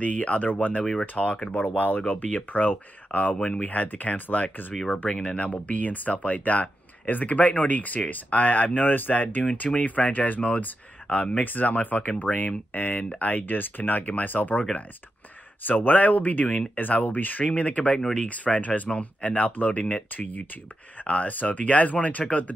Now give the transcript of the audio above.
The other one that we were talking about a while ago, Be a Pro, when we had to cancel that because we were bringing in MLB and stuff like that, is the Quebec Nordiques series. I've noticed that doing too many franchise modes mixes up my fucking brain, and I just cannot get myself organized. So what I will be doing is I will be streaming the Quebec Nordiques franchise mode and uploading it to YouTube. So if you guys want to check out the